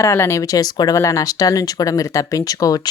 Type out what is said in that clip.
అనేవి చేసుకోవడం వల్ల నష్టాల నుంచి కూడా మీరు తప్పించుకోవచ్చు.